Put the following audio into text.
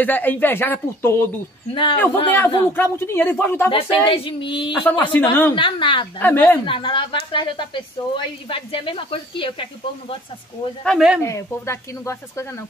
É invejada por todos. Não, eu vou ganhar, eu vou lucrar muito dinheiro e vou ajudar vocês. Depender de mim. A senhora não assina, não? Não assinar nada. É mesmo? Nada. Ela vai atrás de outra pessoa e vai dizer a mesma coisa que eu, que aqui o povo não gosta dessas coisas. É mesmo? É, o povo daqui não gosta dessas coisas, não.